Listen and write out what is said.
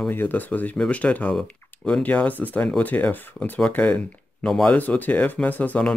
Haben wir hier das, was ich mir bestellt habe. Und ja, es ist ein OTF. Und zwar kein normales OTF-Messer, sondern